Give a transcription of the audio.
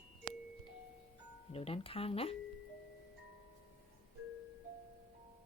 ดูด้านข้างนะ